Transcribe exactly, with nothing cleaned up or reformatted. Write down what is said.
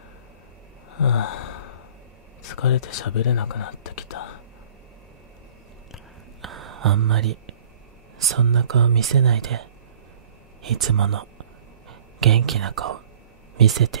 はあ、疲れて喋れなくなってきた。あんまりそんな顔見せないで、いつもの元気な顔見せて。